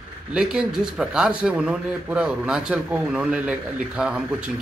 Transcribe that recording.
लेकिन जिस प्रकार से उन्होंने पूरा अरुणाचल को उन्होंने लिखा, हमको।